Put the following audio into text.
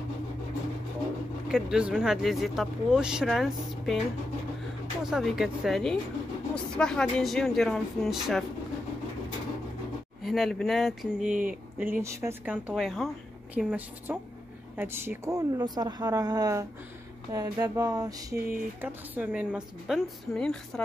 كدوز من هاد les étapes wash، rinse، spin، وصافي كتسالي. والصباح غادي نجيو نديرهم في النشاف. هنا البنات اللي نشفات كنطويها كما شفتوا. هادشي كله صراحة راه دابا شي 4 semaines ما صبنت منين خسرات.